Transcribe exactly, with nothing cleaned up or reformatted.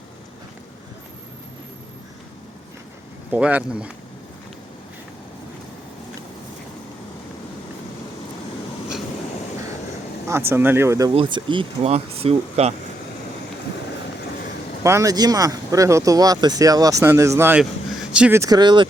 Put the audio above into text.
Повернемо. А це наліво йде вулиця Івасюка. Пане Діма, приготуватись, я власне не знаю, чи відкрили.